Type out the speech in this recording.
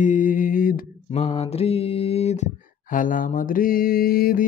Madrid, Hala Madrid.